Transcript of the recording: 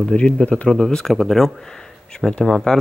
Daryt, bet atrodo viską padariau. Išmetimą.